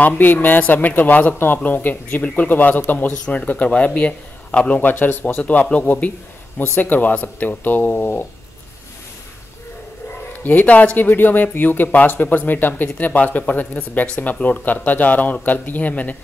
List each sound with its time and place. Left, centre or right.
0.2 s speech: left
10.4 s speech: left